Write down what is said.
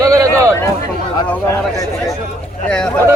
করে?